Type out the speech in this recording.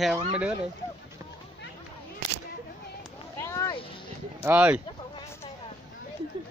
Theo mấy đứa đi. Ơi.